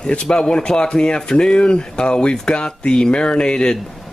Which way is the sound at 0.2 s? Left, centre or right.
Left.